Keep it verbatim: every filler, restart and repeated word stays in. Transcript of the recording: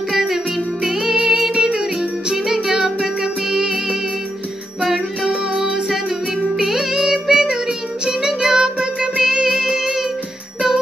కథ వింటే నిదురించిన జ్ఞాపకమే, బడిలో చదువింటే బెదురించిన జ్ఞాపకమే.